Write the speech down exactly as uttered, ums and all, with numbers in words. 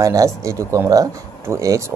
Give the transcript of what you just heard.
Minus এইটুকু আমরা two x.